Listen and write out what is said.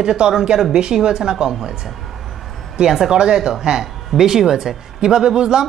ত্বরণ কি আরো বেশি হয়েছে না কম হয়েছে? কি অ্যান্সার করা যায় তো? হ্যাঁ, বেশি হয়েছে। কিভাবে বুঝলাম?